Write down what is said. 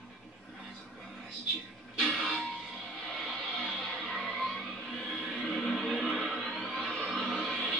That's a badass chick.